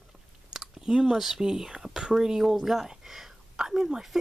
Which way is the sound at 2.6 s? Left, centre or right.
Centre.